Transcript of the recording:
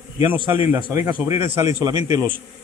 Ya no salen las abejas obreras, salen solamente los